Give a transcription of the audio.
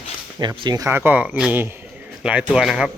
เนี่ยครับสินค้าก็มีหลายตัวนะครับ